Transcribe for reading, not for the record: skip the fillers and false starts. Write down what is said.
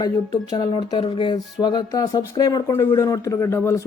YouTube channel ನೋಡ್ತಾ ಇರೋರಿಗೆ ಸ್ವಾಗತ. ಸಬ್ಸ್ಕ್ರೈಬ್ ಮಾಡ್ಕೊಂಡು ವಿಡಿಯೋ ನೋಡ್ತಿರೋರಿಗೆ ಡಬಲ್.